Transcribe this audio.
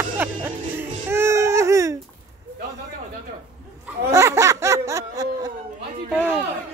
Don't throw, don't throw. Why'd you do that?